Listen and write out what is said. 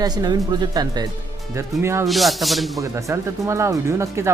असे नवीन प्रोजेक्ट आणतायत. जर तुम्ही हा व्हिडिओ आतापर्यंत बघत असाल तर तुम्हाला हा व्हिडिओ नक्कीच.